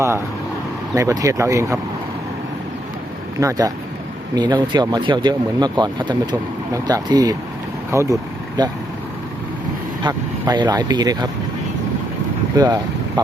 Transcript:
ว่า ในประเทศเราเองครับ น่าจะ มีนักท่องเที่ยวมาเที่ยวเยอะเหมือนเมื่อก่อนครับท่านผู้ชม หลังจากที่เขาหยุดและ พักไปหลายปีเลยครับ เพื่อปรับ